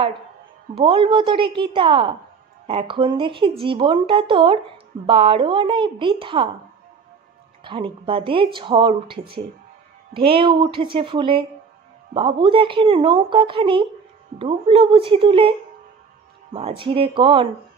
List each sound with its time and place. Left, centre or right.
0.7 s speech: right
7.6 s speech: right
16.5 s speech: right